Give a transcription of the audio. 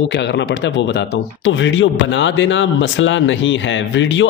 वो क्या करना पड़ता है वो बताता हूँ। तो वीडियो बना देना मसला नहीं है, वीडियो।